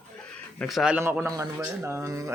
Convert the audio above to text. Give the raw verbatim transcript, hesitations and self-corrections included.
Nagsalang ako ng ano ba yan, ng.